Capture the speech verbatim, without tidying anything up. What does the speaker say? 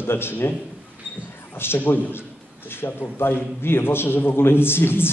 Serdecznie, a szczególnie to światło bije w oczy, że w ogóle nic nie widzę.